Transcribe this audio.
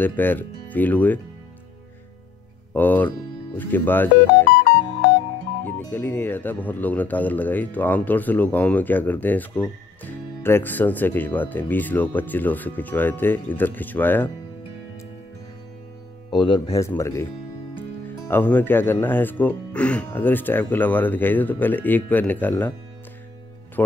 पैर फील हुए और उसके बाद जो है ये निकल ही नहीं रहता। बहुत लोगों ने ताकत लगाई। तो आमतौर से लोग गांव में क्या करते हैं, इसको ट्रैक्शन से खिंचवाते हैं। 20 लोग 25 लोग से खिंचवाए थे, इधर खिंचवाया और उधर भैंस मर गई। अब हमें क्या करना है, इसको अगर इस टाइप का लवारा दिखाई दे तो पहले एक पैर निकालना। थोड़ा।